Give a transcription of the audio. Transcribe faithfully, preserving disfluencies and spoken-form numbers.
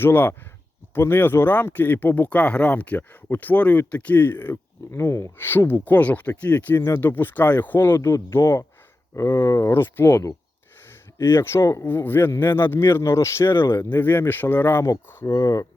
Бджола по низу рамки і по боках рамки утворюють такий, е, ну, шубу, кожух такий, який не допускає холоду до е, розплоду. І якщо ви не надмірно розширили, не вимішали рамок е,